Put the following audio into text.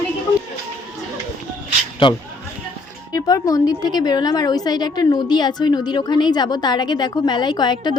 চল। এরপর মন্দির থেকে বেরোলাম, আর ওই সাইডে একটা নদী আছে, ওই নদীর ওখানেই যাব। তার আগে দেখো মেলায় কয়েকটা।